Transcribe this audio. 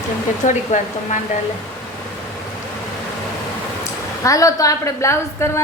કેમ કે થોડીક વાર તો માંડા લે. હાલો, તો આપણે બ્લાઉઝ કરવા.